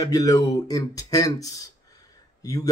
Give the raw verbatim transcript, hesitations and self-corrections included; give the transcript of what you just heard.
Fabulo Intense. You